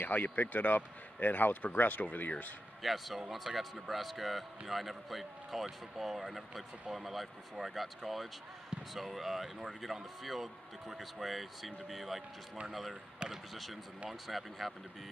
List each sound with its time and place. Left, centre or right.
0.0 s speech: left
2.8 s a man's voice: centre
13.3 s a man's voice: centre